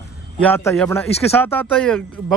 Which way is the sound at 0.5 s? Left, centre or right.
Centre.